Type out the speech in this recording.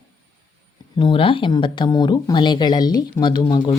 183, Malegalalli Madumagalu.